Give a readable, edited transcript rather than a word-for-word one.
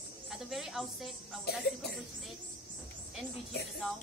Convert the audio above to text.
At the very outset, I would like to congratulate NBG Kezao